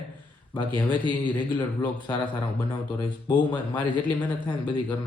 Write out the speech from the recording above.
બાકી હવેથી regular blog સારા સારા હું બનાવતો રહીશ. બહુ મારી જેટલી મહેનત થાય ને બધી કરી.